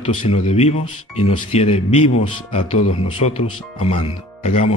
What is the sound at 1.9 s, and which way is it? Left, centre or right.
Speech, left.